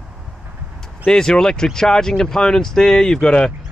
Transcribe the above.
There's your electric charging components there. You've got a